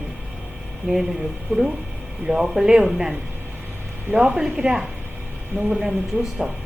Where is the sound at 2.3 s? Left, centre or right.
Centre.